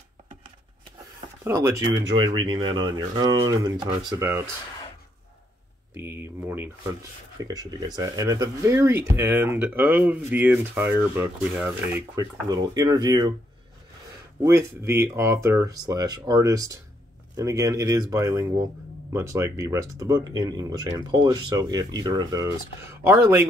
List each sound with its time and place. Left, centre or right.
1.4 s speech: centre
5.9 s speech: centre
14.4 s speech: centre